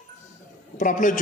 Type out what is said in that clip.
पण आपलं.